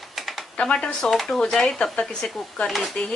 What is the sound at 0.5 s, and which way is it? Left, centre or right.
Speech, left.